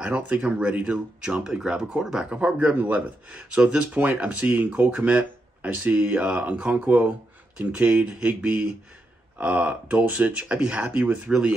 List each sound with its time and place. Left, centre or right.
0.0 s speech: right
2.3 s speech: right
3.3 s speech: right
3.9 s speech: right
7.5 s speech: right
11.2 s speech: centre